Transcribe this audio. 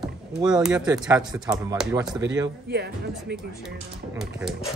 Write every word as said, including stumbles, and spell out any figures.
Well, you have to attach the top and bottom. Did you watch the video? Yeah, I'm just making sure though. Okay.